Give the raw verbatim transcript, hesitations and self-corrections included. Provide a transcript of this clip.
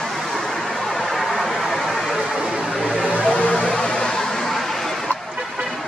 (no speech)